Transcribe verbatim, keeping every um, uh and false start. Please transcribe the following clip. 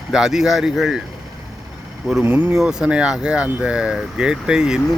இந்த அதிகாரிகள் ஒரு முன் யோசனையாக அந்த கேட்டை இன்னும்.